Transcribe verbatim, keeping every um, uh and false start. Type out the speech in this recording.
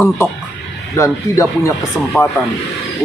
Rontok dan tidak punya kesempatan.